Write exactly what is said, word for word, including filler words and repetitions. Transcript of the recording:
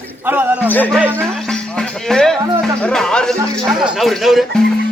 அழுவாத, அழுவாத. ஏய், ஏய். ஏ, ஆறு நவுரு நவுரு.